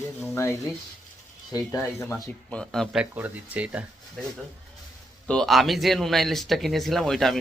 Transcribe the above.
নোনা ইলিশ, সেইটা এই যে মাসি প্যাক করে দিচ্ছে, এটা দেখেছো তো। আমি যে নোনা ইলিশটা কিনেছিলাম ওইটা আমি।